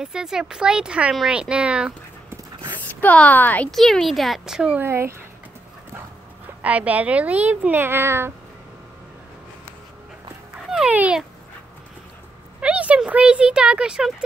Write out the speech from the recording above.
This is her playtime right now. Spy, give me that toy. I better leave now. Hey, are you some crazy dog or something?